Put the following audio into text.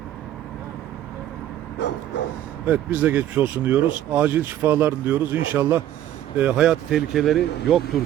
Evet, biz de geçmiş olsun diyoruz. Acil şifalar diliyoruz. İnşallah hayat tehlikeleri yoktur.